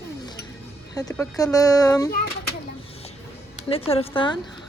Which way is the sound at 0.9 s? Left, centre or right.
Centre.